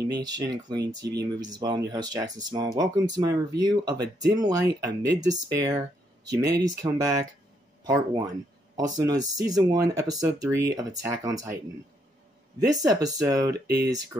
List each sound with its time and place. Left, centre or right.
0.2 s speech: centre
0.7 s speech: right
1.4 s speech: centre
12.7 s speech: centre